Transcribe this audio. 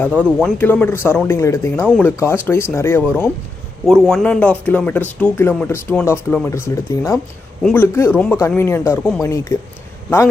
அதாவது 1 கிலோமீட்டர் சரௌண்டிங்கில் எடுத்திங்கன்னா உங்களுக்கு காஸ்ட் வைஸ் நிறைய வரும். ஒரு 1.5 kilometres, 2 kilometres, 2.5 கிலோமீட்டர்ஸில் எடுத்திங்கன்னா உங்களுக்கு ரொம்ப கன்வீனியண்ட்டாக இருக்கும் மணிக்கு. நாங்கள்.